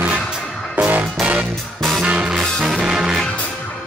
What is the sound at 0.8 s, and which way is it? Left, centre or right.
Music, right.